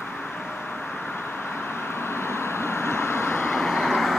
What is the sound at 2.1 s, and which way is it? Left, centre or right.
Vehicle, left.